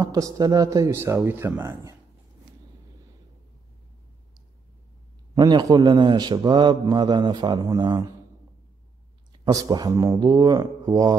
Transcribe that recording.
ناقص 3 يساوي 8. من يقول لنا يا شباب ماذا نفعل هنا؟ أصبح الموضوع واضح.